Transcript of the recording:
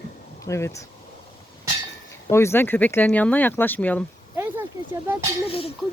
Evet. O yüzden köpeklerin yanına yaklaşmayalım. Evet arkadaşlar, ben dinlemedim.